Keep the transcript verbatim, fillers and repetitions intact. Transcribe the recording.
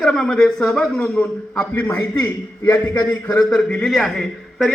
कार्यक्रमामध्ये सहभाग नोंदवून आपली माहिती या ठिकाणी खरं तर दिलेली आहे. तर.